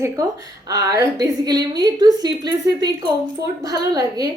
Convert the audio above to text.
থেকো। আর বেসিক্যালি আমি একটু স্লিভলেসেতেই কমফোর্ট ভালো লাগে।